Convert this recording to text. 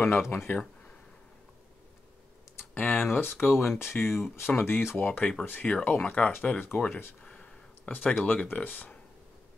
Another one here. And let's go into some of these wallpapers here. Oh my gosh, that is gorgeous. Let's take a look at this.